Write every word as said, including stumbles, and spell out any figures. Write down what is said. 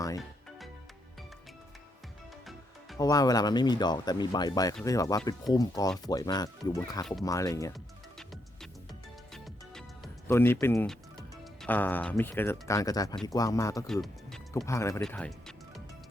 เพราะว่าเวลามันไม่มีดอกแต่มีใบใบเขาก็จะแบบว่าเป็นพุ่มกอสวยมากอยู่บนคาคบไม้อะไรเงี้ย ตัวนี้เป็น มีการกระจายพันธุ์ที่กว้างมากก็คือทุกภาคในประเทศไทย